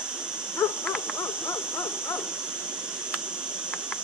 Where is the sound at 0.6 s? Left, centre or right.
Left.